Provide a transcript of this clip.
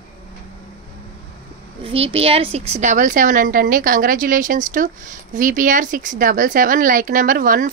VPR 677 అంటండి. Congratulations to VPR 677, like number 1.